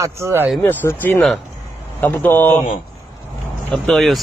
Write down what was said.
只啊，有没有10斤呢？差不多，差不多有。